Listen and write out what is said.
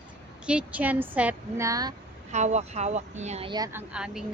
Kitchen set na hawak-hawak niya. Yan ang aming